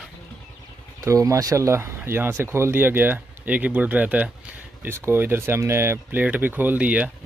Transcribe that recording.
तो माशाल्लाह यहाँ से खोल दिया गया है, एक ही बोल्ट रहता है। इसको इधर से हमने प्लेट भी खोल दी है।